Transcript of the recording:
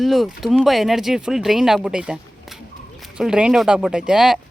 ತುಂಬ energy full drain ಆಗ್ಬಿಟ್ಟೈತೆ, full drained out ಆಗ್ಬಿಟ್ಟೈತೆ.